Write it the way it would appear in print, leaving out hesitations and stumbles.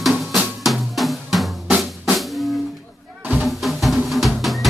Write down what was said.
(no speech)